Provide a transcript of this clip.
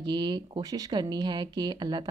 ये कोशिश करनी है कि अल्लाह।